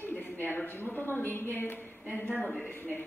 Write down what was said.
ですね、地元の人間なのでですね。